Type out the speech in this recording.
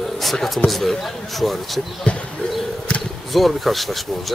Sakatımız da yok şu an için. Zor bir karşılaşma olacak.